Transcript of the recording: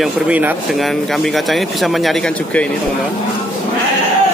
Yang berminat dengan kambing kacang ini bisa menyarikan juga ini teman-teman.